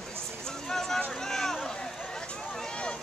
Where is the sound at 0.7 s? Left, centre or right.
Centre.